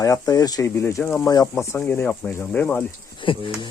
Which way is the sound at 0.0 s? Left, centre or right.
Centre.